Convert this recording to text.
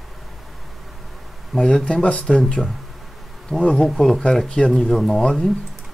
Mas ele tem bastante, ó. Então eu vou colocar aqui a nível 9.